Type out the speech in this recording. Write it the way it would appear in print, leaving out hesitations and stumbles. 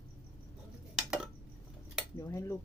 เดี๋ยวให้ลูก